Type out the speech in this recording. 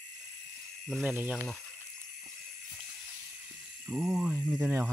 ມັນແມ່ນອີ່ຫຍັງເນາະ. ໂອ້ຍ ມີແຕ່ແນວ